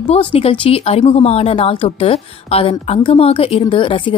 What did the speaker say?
Pass நிகழ்ச்சி அறிமுகமான நாள் தொட்டு அதன் அங்கமாக இருந்து ரசிகர்.